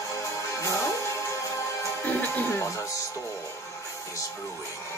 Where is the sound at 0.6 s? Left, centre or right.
Left.